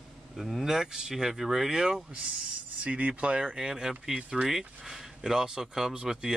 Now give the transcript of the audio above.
Next, you have your radio, CD player, and MP3. It also comes with the